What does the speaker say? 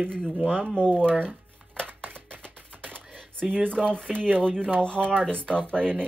Give you one more. So you're just gonna feel, you know, hard and stuff, but in the